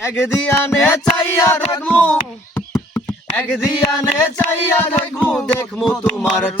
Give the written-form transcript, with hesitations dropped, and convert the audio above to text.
এক দিয়ানে চাইয়া থাকমু, এক দিয়ানে চাইয়া থাকমু, দেখমু তোমার।